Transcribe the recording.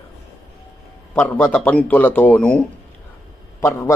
పర్వత పంక్తులతోనూ.